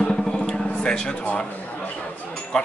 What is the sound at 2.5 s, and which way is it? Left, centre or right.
Speech, left.